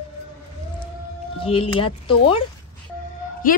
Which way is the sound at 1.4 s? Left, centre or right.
Centre.